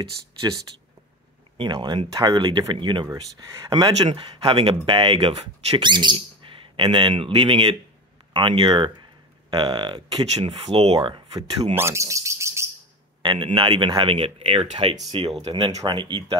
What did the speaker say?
It's just, you know, an entirely different universe. Imagine having a bag of chicken meat and then leaving it on your kitchen floor for 2 months and not even having it airtight sealed, and then trying to eat that.